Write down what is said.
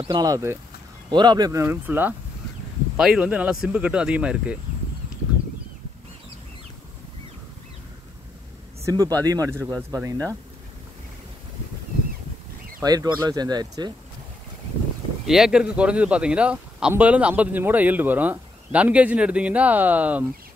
10 நாள் ஆகுது. ஒரு ஆப்லேயே ஃபுல்லாக பயிர் வந்து நல்லா சிம்பு கட்டும் அதிகமாக இருக்குது. சிம்பு இப்போ அதிகமாக அடிச்சிருக்கு. பார்த்தீங்கன்னா பயிர் டோட்டலாக சேஞ்ச் ஆயிடுச்சு. ஏக்கருக்கு குறைஞ்சது பார்த்தீங்கன்னா 50லேருந்து 55 மூடை ஈல்டு வரும். டன் கேஜின்னு எடுத்திங்கன்னா.